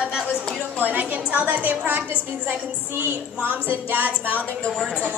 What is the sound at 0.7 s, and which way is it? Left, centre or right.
A woman's voice, right.